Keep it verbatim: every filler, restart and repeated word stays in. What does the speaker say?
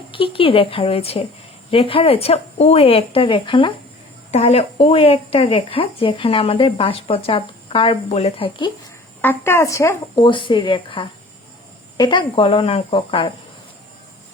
কি কি রেখা রয়েছে? রেখা রয়েছে ও এ একটা রেখা না? তাহলে ও এ একটা রেখা, যেখানে আমাদের বাষ্পচাপ কার্ভ বলে থাকি। একটা আছে ও সি রেখা, এটা গলনাঙ্ক কার্ভ।